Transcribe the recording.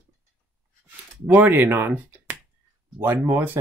word in on one more thing.